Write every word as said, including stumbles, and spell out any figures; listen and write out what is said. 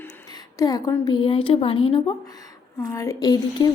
তো এখন বিরিয়ানিটা বানিয়ে নেবো। আর এইদিকে।